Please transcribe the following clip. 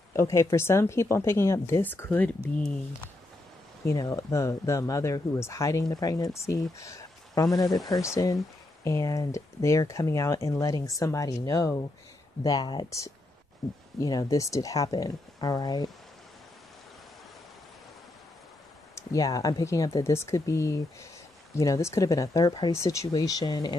Okay, for some people, I'm picking up this could be, you know, the mother who was hiding the pregnancy from another person, and they are coming out and letting somebody know that, you know, this did happen. All right. Yeah, I'm picking up that this could be, you know, this could have been a third party situation.